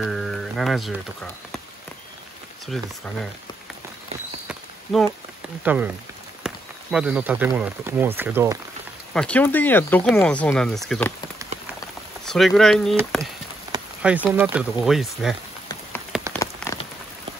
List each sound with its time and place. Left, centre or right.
0.0 s speech: centre
2.6 s speech: centre
4.9 s speech: centre
9.1 s speech: centre
12.3 s speech: centre
16.3 s rain on surface: centre